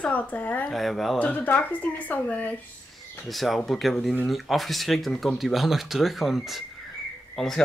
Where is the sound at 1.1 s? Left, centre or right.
Centre.